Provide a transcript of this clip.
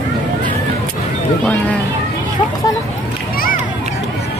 Wah, sok sana.